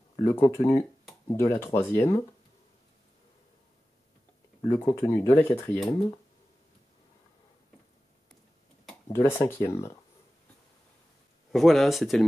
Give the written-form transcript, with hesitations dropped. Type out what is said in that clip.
Le contenu de la troisième, le contenu de la quatrième, de la cinquième. Voilà, c'était le